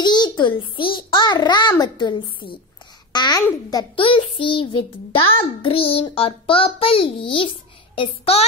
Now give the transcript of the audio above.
Sri Tulsi or Rama Tulsi. And the Tulsi with dark green or purple leaves is called